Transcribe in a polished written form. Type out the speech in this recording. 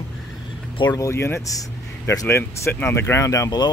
Portable units. They're sitting on the ground down below.